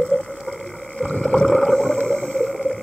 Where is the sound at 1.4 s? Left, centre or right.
Centre.